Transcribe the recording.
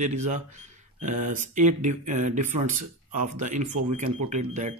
There is a 8 difference of the info. We can put it that.